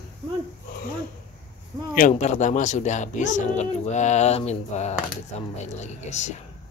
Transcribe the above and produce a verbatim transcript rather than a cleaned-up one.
Yang pertama sudah habis, yang kedua minta ditambahin lagi guys.